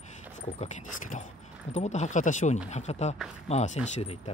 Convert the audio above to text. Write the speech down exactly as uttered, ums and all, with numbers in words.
福岡県ですけど、もともと博多商人、博多、まあ泉州で言ったら。